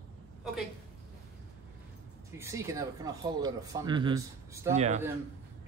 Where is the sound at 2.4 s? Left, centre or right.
Centre.